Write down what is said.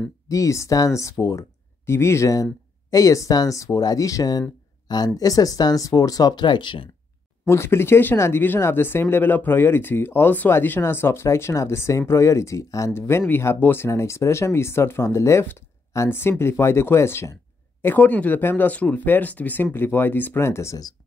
D stands for division, A stands for addition, and S stands for subtraction. Multiplication and division have the same level of priority, also addition and subtraction have the same priority, and when we have both in an expression, we start from the left and simplify the question. According to the PEMDAS rule, first we simplify these parentheses.